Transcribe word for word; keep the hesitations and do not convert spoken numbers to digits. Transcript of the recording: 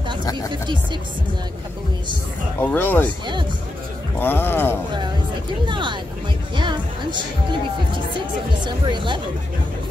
About to be fifty-six in a couple weeks. Oh, really? Yeah. Wow. People are always like, you're not. I'm like, yeah, I'm going to be fifty-six on December eleventh.